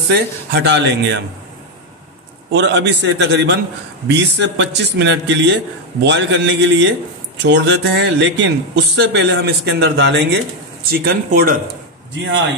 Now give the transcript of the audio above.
से हटा लेंगे हम। और अब इसे तकरीबन 20 से 25 मिनट के लिए बॉयल करने के लिए छोड़ देते हैं। लेकिन उससे पहले हम इसके अंदर डालेंगे चिकन पाउडर। जी हाँ,